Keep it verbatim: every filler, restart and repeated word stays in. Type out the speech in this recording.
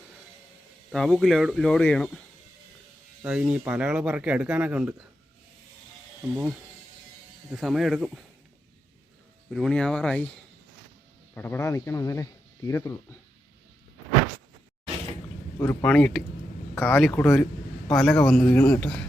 താബൂക്ക് load load ചെയ്യണം. ദാ ഇനി പലകൾ പറക്കി എടുക്കാനൊക്കെ ഉണ്ട്. സംഭവം ഇത് സമയമെടുക്കും. ഒരു മണിയാവാറായി. പടപടാ നിൽക്കണം, എന്നാലേ തീരത്തുള്ളൂ. ഒരു പണി കിട്ടി. കാലിക്കൂടെ ഒരു പലക വന്ന് വീണ് കേട്ടോ.